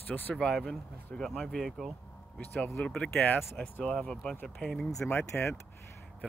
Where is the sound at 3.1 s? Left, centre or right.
Left.